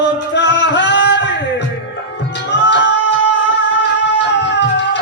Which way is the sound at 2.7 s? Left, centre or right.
Left.